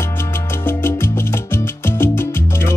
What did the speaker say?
Yo.